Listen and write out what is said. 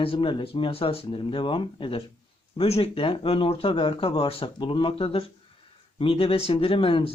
Enzimlerle kimyasal sindirim devam eder. Böcekte ön, orta ve arka bağırsak bulunmaktadır. Mide ve sindirim